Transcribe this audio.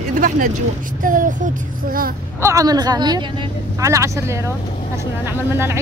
ذبحنا الجوع. اشتغل اخوتي الصغار. وعم نغامر على 10 ليرات عشان نعمل منها.